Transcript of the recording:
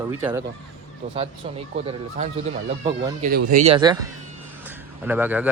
વિચાર હતો. તો 771 એટલે સાંજ સુધીમાં લગભગ 1K જેવું થઈ જશે. અને બાકી.